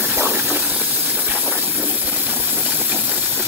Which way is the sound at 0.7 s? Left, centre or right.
Centre.